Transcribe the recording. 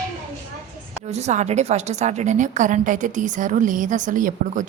ఈరోజు Saturday, first సాటర్డేనే current అయితే తీశారు. లేదు అసలు ఎప్పుడు.